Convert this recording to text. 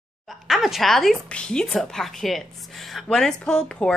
I'm gonna try these pizza pockets. One is pulled pork.